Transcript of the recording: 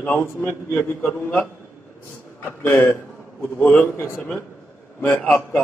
Announcement भी अभी करूंगा अपने उद्बोधन के समय। मैं आपका।